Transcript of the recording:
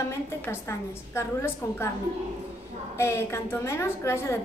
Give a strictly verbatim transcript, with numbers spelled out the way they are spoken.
Castañas, garrulas con carne e, canto menos, graxa de.